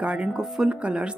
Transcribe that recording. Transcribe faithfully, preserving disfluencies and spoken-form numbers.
Garden को full colours.